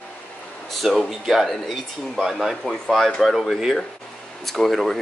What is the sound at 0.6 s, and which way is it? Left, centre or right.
Speech, centre.